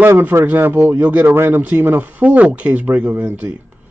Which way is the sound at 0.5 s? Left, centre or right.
Right.